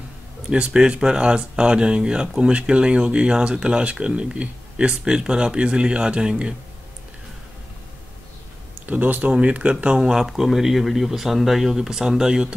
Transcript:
इस पेज पर आ जाएंगे, आपको मुश्किल नहीं होगी यहाँ से तलाश करने की, इस पेज पर आप इजीली आ जाएंगे। तो दोस्तों, उम्मीद करता हूँ आपको मेरी ये वीडियो पसंद आई होगी। पसंद आई हो तो।